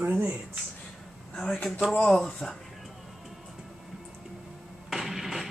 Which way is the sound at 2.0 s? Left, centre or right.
Centre.